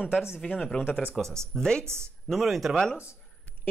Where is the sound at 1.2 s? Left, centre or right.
Centre.